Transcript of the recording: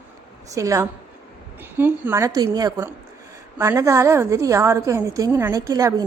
சரிங்களா? மன தூய்மையாக இருக்கணும். மனதால் வந்துட்டு யாருக்கும் எந்த தீங்கும் நினைக்கல.